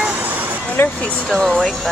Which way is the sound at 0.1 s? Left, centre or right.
Right.